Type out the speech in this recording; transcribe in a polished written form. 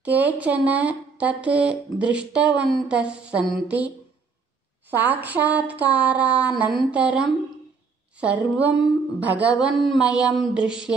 केचन तत् दृष्टवन्तः सन्ति। साक्षात्कारानन्तरं सर्वं भगवन्मयं दृश्यते।